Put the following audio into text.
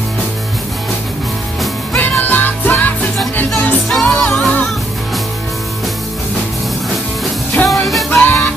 Been a long time since I did the song. Carry me back.